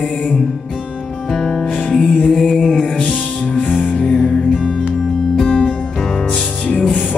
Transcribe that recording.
Feeding this to fear. It's too